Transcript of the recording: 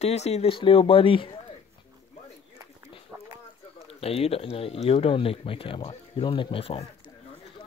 Do you see this little buddy? No, you don't. No, you don't nick my camera. You don't nick my phone.